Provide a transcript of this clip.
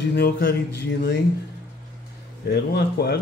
De Neocaridina, hein? Era um aquário